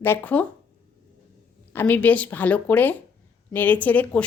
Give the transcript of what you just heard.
দেখো, আমি বেশ ভালো করে নেড়েচেড়ে।